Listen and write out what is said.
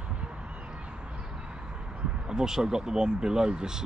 I've also got the one below this